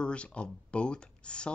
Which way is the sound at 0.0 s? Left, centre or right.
Left.